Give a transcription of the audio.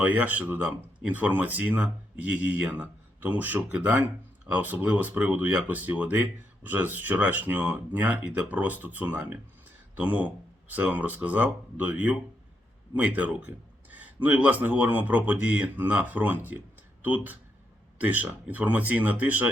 А я ще додам: інформаційна гігієна, тому що вкидань, а особливо з приводу якості води, вже з вчорашнього дня йде просто цунамі. Тому все вам розказав, довів, мийте руки. Ну і власне говоримо про події на фронті. Тут тиша, інформаційна тиша.